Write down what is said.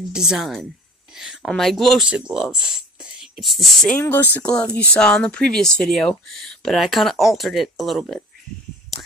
Design on my Glowstick glove. It's the same Glowstick glove you saw in the previous video, but I kind of altered it a little bit.